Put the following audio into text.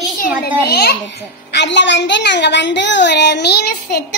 அதுல வந்து நாங்க வந்து ஒரு மீன் செத்து.